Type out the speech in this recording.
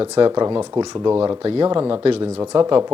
Це прогноз курсу долара та євро на тиждень з 20 по